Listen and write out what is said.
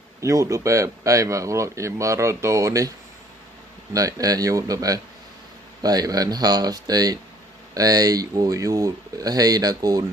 YouTube-päivävlogin maratoni. Näiden YouTube-päivän haasteet ei kun heinäkuun.